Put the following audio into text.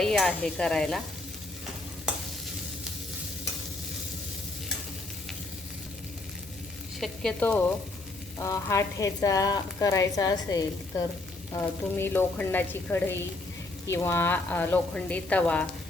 आहे करायला. शक्यतो हा ठेचा करायचा असेल तर तुम्ही लोखंडाची कढई किंवा लोखंडी तवा.